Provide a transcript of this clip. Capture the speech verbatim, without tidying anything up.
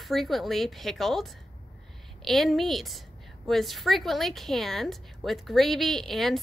Frequently pickled, and meat was frequently canned with gravy and